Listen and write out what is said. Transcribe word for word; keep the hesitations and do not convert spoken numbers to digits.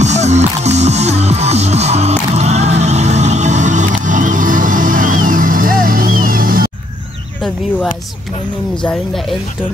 Hello viewers, my name is Alinda Elton.